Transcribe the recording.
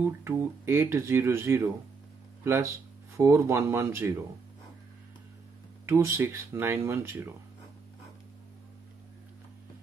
22800 plus 4110, 26910.